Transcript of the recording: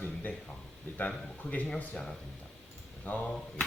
있는데 일단 뭐 크게 신경 쓰지 않아도 됩니다. 그래서 여기.